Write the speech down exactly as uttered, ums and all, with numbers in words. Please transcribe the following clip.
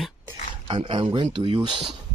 And I'm going to use.